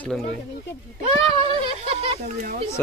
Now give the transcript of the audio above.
रे।